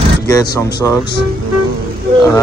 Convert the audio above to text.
To get some socks.